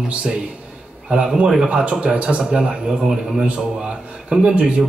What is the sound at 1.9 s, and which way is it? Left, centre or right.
A man's voice, right.